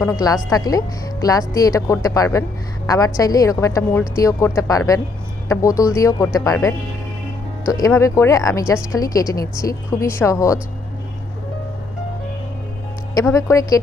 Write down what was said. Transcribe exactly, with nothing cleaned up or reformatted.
কোনো গ্লাস থাকলে গ্লাস দিয়ে এটা করতে পারবেন, আবার চাইলে এরকম একটা মোল্ড দিয়েও করতে পারবেন, একটা বোতল দিয়েও করতে পারবেন। তো এভাবে করে আমি জাস্ট খালি কেটে নিচ্ছি, খুবই সহজ। এভাবে করে কেটে।